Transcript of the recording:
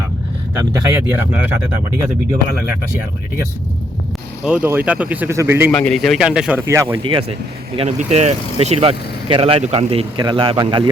তা আমি দেখাইয়া দিয়ার, আপনারা সাথে থাকবা, ঠিক আছে? ভিডিও ভালা লাগলে একটা শেয়ার করি, ঠিক আছে? ও দেখো, ইটা তো কিছু কিছু বিল্ডিং ভাঙি দিছে, ওইখানটা সরফিয়া কইন, ঠিক আছে? এখানে ভিতরে বেশিরভাগ কেরালায় দোকান দেইন, কেরালা বাঙালি।